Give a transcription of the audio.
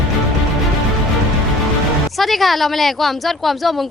สวัสดีค่ะ เรามาแลความจอดความโซ่เมือง